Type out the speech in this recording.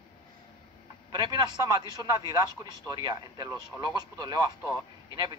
Πρέπει να σταματήσουν να διδάσκουν ιστορία εντελώς. Ο λόγος που το λέω αυτό είναι επειδή